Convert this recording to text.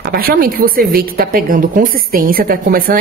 A partir do momento que você vê que tá pegando consistência, tá começando a